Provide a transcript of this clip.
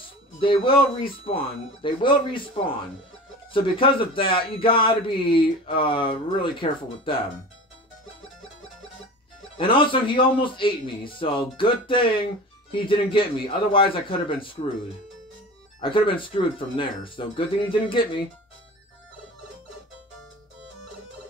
They will respawn. They will respawn. So because of that, you gotta be really careful with them. And also, he almost ate me, so good thing he didn't get me. Otherwise, I could have been screwed. I could have been screwed from there. So good thing he didn't get me.